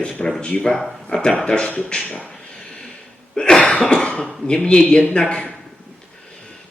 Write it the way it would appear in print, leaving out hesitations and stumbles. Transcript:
Jest prawdziwa, a tamta sztuczna. Niemniej jednak.